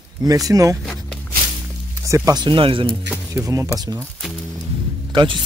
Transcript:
Mais sinon, c'est passionnant les amis. C'est vraiment passionnant. Quand tu